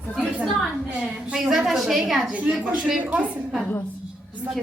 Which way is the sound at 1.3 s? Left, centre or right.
Centre.